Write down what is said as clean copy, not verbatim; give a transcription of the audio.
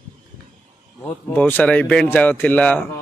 ବହୁତ ସାରା ଇଭେଣ୍ଟ ଯାକ ଥିଲା।